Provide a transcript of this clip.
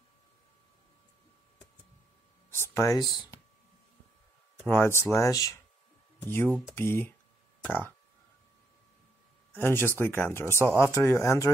Space right slash UPK and just click enter. So after you enter